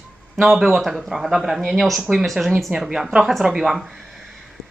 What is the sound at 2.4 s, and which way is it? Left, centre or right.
Speech, right.